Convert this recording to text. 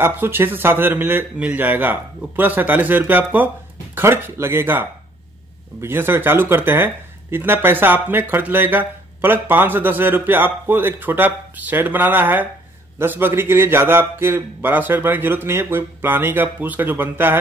आपको 6 से 7 हजार मिल जाएगा। पूरा 47,000 रुपये आपको खर्च लगेगा। बिजनेस अगर चालू करते हैं तो इतना पैसा आप में खर्च लगेगा। प्लस 5 से 10 हजार रुपये आपको एक छोटा शेड बनाना है। 10 बकरी के लिए ज्यादा आपके बड़ा शेड बनाने की जरूरत नहीं है। कोई प्लानिंग का पूस का जो बनता है।